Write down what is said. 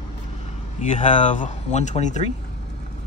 You have 123.